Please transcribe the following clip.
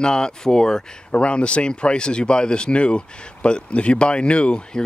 Not for around the same price as you buy this new, but if you buy new, you're